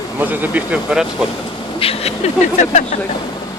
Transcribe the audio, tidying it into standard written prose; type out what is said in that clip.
Може, забігти вперед сфоткати?